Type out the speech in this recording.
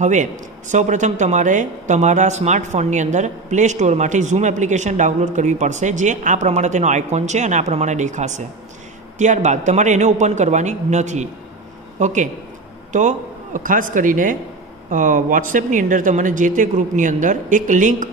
હવે સૌપ્રથમ તમારે તમારા સ્માર્ટફોનની અંદર પ્લે સ્ટોરમાંથી zoom application download કરવી પડશે, જે આ પ્રમાણે તેનો આઇકોન છે અને આ પ્રમાણે દેખાશે. ત્યારબાદ તમારે એને ઓપન કરવાની નથી. ઓકે, તો ખાસ કરીને વોટ્સએપની અંદર તમને જે તે ગ્રુપની અંદર એક લિંક.